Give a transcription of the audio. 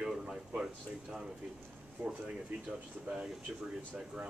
Go tonight, but at the same time, if he fourth inning, if he touches the bag, if Chipper gets that ground.